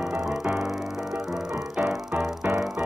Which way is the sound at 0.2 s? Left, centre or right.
Centre.